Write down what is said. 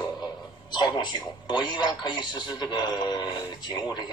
操纵系统。我一般可以实施这个警务这些。